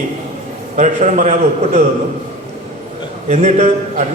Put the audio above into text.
ഒരക്ഷരം പറയാതെ ഒപ്പിട്ട് തന്നു. എന്നിട്ട്.